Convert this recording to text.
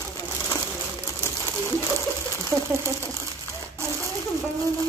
Ang bango ng